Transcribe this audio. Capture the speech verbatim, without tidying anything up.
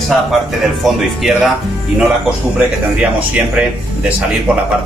Esa parte del fondo izquierda y no la costumbre que tendríamos siempre de salir por la parte.